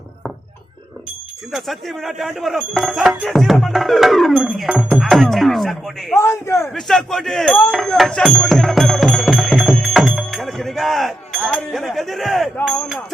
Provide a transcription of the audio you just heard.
இந்த சத்திய நாட்டை ஆண்டு வரும் சத்திய சீல மன்னன். அமைச்சர் விஷக்கொடி. விஷக்கொடி, விஷக்கொடி என்ற பெயரோடு வந்து வருகிறேன். எனக்கு நிகர், எனக்கு எதிரே. அவன்.